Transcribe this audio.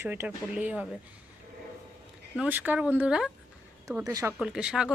Sweater পরলেই হবে। নমস্কার বন্ধুরা, তোমাদের সকলকে স্বাগত।